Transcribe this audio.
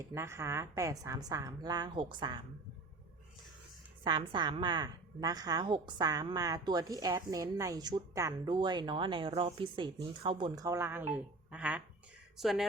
นะคะ833 ล่าง 63 33 มานะคะ 63 มาตัวที่แอดเน้นในชุดกันด้วยเนาะในรอบพิเศษนี้เข้าบนเข้าล่างเลยนะคะ ส่วนใน